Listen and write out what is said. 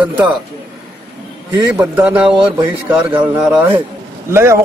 जनता ही मतदानावर बहिष्कार घालणार आहे. لا.